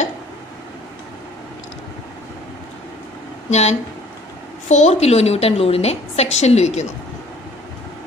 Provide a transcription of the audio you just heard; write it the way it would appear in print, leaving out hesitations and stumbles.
ഞാൻ 4 kilo newton ലോഡിനെ സെക്ഷനിൽ വയ്ക്കുന്നു.